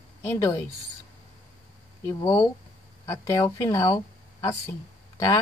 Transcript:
em dois e vou até o final assim, tá?